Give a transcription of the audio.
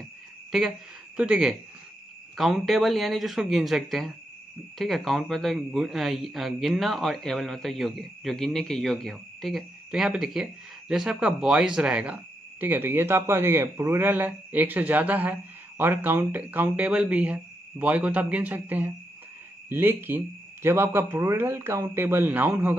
ठीक है। तो देखिए काउंटेबल यानी जिसको गिन सकते हैं, ठीक है, काउंट मतलब गिनना और एबल मतलब योग्य, जो गिनने के योग्य हो, ठीक है। तो यहाँ पे देखिए जैसे आपका बॉयज रहेगा, ठीक है, तो ये तो आपका देखिए प्लूरल है, एक से ज़्यादा है और काउंटेबल भी है, बॉय को तो आप गिन सकते हैं। लेकिन जब आपका plural countable noun होगा।